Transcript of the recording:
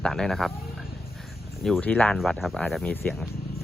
สารด้วยนะครับ อยู่ที่ลานวัดครับ อาจจะมีเสียง